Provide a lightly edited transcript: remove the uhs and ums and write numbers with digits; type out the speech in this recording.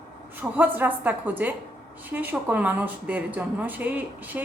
সহজ রাস্তা খোঁজে, সেই সকল মানুষদের জন্য, সেই